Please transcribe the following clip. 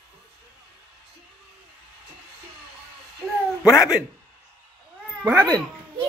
What happened? What happened?